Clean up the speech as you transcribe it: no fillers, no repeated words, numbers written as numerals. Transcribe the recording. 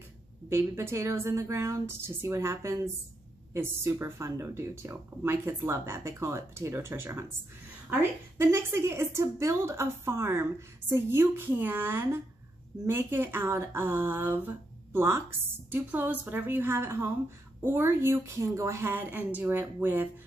Baby potatoes in the ground to see what happens is super fun to do too. My kids love that. They call it potato treasure hunts. All right, the next idea is to build a farm. So you can make it out of blocks, Duplos, whatever you have at home, or you can go ahead and do it with